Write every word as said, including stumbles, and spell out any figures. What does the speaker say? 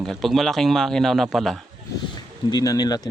Pag malaking makina na pala, hindi na nila.